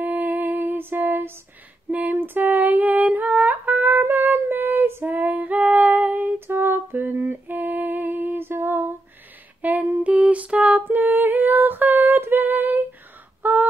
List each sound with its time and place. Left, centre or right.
0.0 s music: right
1.9 s female singing: right
6.2 s a sound: right
9.6 s female singing: right
10.9 s music: right
13.4 s crow: right